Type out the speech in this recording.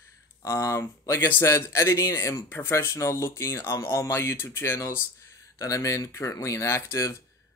Like I said, editing and professional looking on all my YouTube channels that I'm in currently inactive.